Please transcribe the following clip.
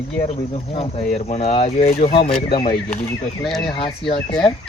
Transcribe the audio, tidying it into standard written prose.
યાર, બીજું શું થાય યાર, પણ આ જો હમ એકદમ આવી ગયો, બીજું કશું. નહીં, હાસી વાત છે.